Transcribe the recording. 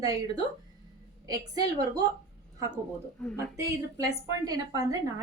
ಹಿಡಿದು ಎಕ್ಸೆಲ್ ವರ್ಗೂ ಹಾಕೋಬಹುದು. ಮತ್ತೆ ಇದ್ರ ಪ್ಲಸ್ ಪಾಯಿಂಟ್ ಏನಪ್ಪಾ ಅಂದ್ರೆ.